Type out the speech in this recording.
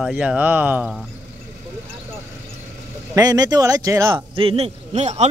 Giờ mẹ tôi lấy chế rồi thì nè.